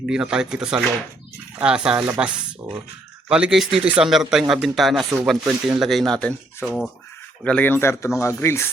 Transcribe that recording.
Hindi na tayo kita sa loob, sa labas. So, bali guys, dito isa meron tayong bintana. So 120 yung lagay natin. So maglalagay lang tayo rito ng grills.